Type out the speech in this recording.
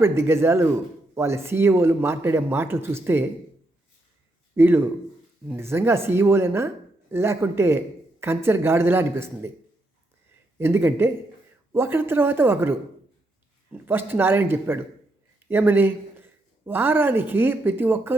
దిగ్గజాలు వాళ్ళ సీఈఓలు మాట్లాడే మాటలు చూస్తే వీళ్ళు నిజంగా సీఈఓలేనా లేకుంటే కంచర్ గాడిదలా అనిపిస్తుంది. ఎందుకంటే ఒకరి తర్వాత ఒకరు. ఫస్ట్ నారాయణ చెప్పాడు ఏమని, వారానికి ప్రతి ఒక్కరు.